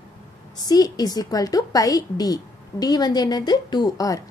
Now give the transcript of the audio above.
C is equal to pi d. D வந்து என்னது? 2r.